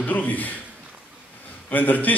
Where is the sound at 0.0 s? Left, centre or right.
Left.